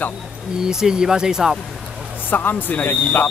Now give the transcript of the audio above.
二線240，三線係200。